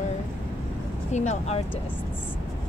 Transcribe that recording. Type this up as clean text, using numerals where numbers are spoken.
Female artists.